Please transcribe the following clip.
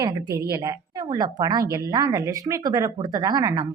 எனக்கு தெரியல. உள்ள பணம் எல்லாம் அந்த லட்சுமி குபேர கொடுத்ததாக நான் நம்புறேன்.